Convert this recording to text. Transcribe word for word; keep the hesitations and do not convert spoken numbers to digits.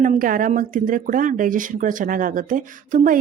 ನಮಗೆ ಆರಾಮಾಗಿ ತಿಂದರೆ ಕೂಡ ಡೈಜೆಷನ್ ಕೂಡ ಚೆನ್ನಾಗಾಗುತ್ತೆ. ತುಂಬ.